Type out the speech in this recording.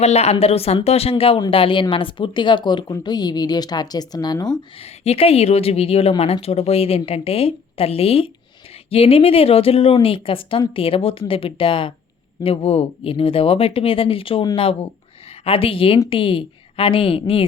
వల్ల అందరూ సంతోషంగా ఉండాలి అని మనస్ఫూర్తిగా కోరుకుంటూ ఈ వీడియో స్టార్ట్ చేస్తున్నాను. ఇక ఈరోజు వీడియోలో మనం చూడబోయేది ఏంటంటే, తల్లి 8 రోజుల్లో నీ కష్టం తీరబోతుంది బిడ్డ. నువ్వు 8వ మెట్టు మీద నిల్చో ఉన్నావు. అది ఏంటి అని నీ